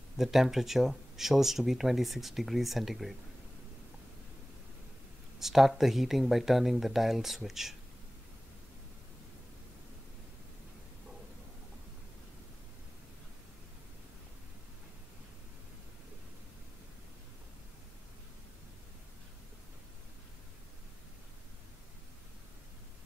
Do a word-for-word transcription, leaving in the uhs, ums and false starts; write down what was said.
The temperature shows to be twenty-six degrees centigrade. Start the heating by turning the dial switch.